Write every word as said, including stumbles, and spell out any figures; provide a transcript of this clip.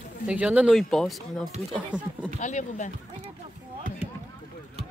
C'est qu'il y en a, non, ils passent, rien à foutre. Allez, Robin.